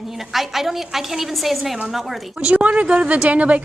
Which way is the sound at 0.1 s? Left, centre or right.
Centre.